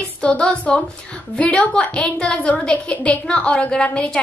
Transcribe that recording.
तो दोस्तों वीडियो को एंड तक जरूर देखना और अगर आप मेरे चैनल